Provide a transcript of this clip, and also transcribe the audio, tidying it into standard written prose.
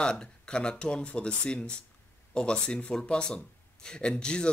Can atone for the sins of a sinful person. And Jesus